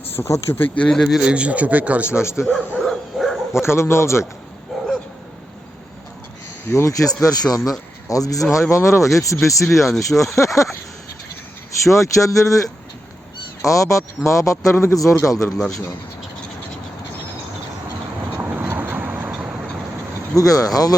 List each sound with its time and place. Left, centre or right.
0.2 s speech: left
0.8 s speech: centre
1.2 s a man's voice: centre
2.0 s speech: left
2.8 s bow-wow: centre
3.5 s speech: left
4.7 s dog: centre
6.7 s speech: left
9.6 s speech: centre
10.0 s speech: left
11.9 s speech: left
15.5 s speech: centre
18.3 s vehicle: right
20.3 s speech: left